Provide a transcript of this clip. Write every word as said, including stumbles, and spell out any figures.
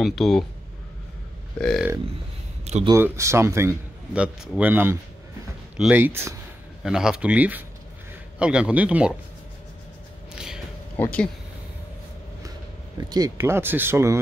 To um, to do something that when I'm late and I have to leave, I'm gonna continue tomorrow. Okay. Okay, clutches, solenoid.